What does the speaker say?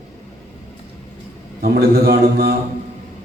നമ്മളിന്ന് കാണുന്ന.